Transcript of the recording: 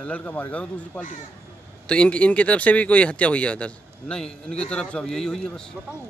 लड़का मार गया दूसरी पार्टी का। तो इनकी तरफ से भी कोई हत्या हुई है उधर? नहीं, इनकी तरफ से अब यही हुई है बस।